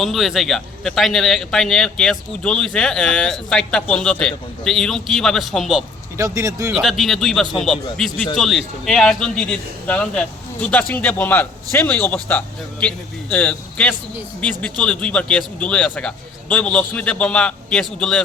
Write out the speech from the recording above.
বন্ধ হয়ে যায় গা। তাইনের কেস উজ্জ্বল হয়েছে 4টা 15-তে। তো এরকম কিভাবে সম্ভব? এটাও দিনে দুইবার। এটা দিনে দুইবার সম্ভব, 20 20 40। এই আরেকজন দিদি দাঁড়ান যে জুদা সিং দেব বর্মার সেম ওই অবস্থা, কেস 20 20 40 দুইবার কেস উজ্জ্বল হয়ে আছে গা। দৈব লক্ষ্মী দেব বর্মা কেস উজ্জ্বল।